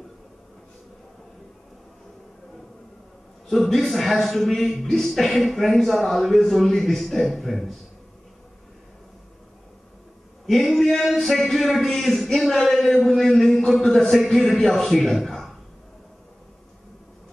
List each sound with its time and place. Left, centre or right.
3.4 s a man's voice: centre
10.7 s male singing: centre
11.1 s a man's voice: centre